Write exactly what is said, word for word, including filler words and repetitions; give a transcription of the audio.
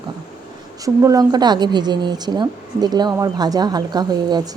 শুকনো লঙ্কাটা আগে ভেজে নিয়েছিলাম, দেখলাম আমার ভাজা হালকা হয়ে গেছে।